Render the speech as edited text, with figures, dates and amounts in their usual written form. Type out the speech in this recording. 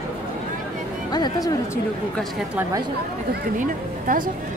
Olha, estás a ver o tio com o casquete lá embaixo? É pequenina. Estás a?